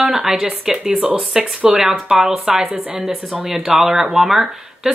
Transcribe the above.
I just get these little 6 fluid ounce bottle sizes, and this is only $1 at Walmart.